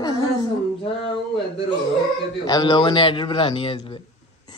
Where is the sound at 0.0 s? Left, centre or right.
Centre.